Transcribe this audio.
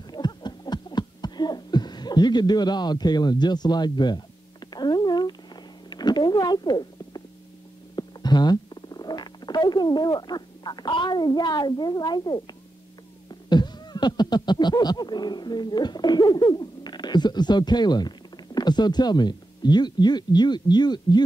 You can do it all, Kaylin, just like that. I know. Just like this. Huh? We can do all the jobs just like this. So Kaylin, so tell me, you.